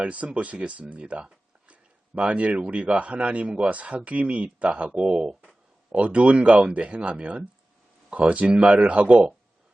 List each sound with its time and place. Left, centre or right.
0.0 s speech: right